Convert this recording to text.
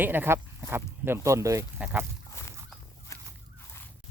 นี่นะครับเริ่มต้นเลยนะครับ